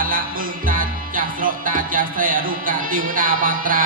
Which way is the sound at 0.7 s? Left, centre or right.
Right.